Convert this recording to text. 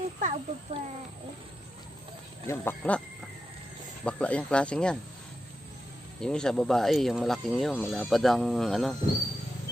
Pa babae. Yan, bakla. Bakla yung klaseng yan. Yung isa babae, yung malaking yun, malapad ang ano.